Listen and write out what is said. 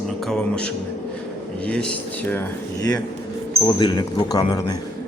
Кавомашини. Є холодильник двокамерний.